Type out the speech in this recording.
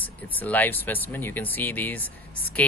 It's a live specimen. You can see these scales.